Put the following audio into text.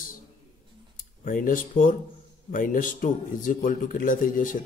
Minus 4 minus 2 is equal to કેટલા થઈ જશે?